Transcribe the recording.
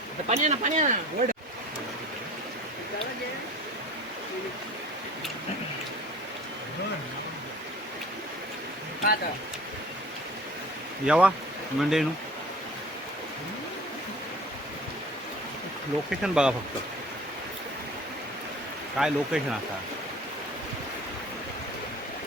पाणी आणा, पाणी आणा. यावा मंडळीनो, लोकेशन बघा फक्त, काय लोकेशन असा.